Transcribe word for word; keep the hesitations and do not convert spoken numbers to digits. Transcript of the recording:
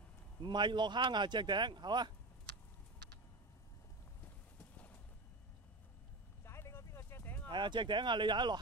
唔係落坑啊，隻頂，好啊。仔，你嗰邊個隻頂啊？係啊，隻頂啊，你踩落。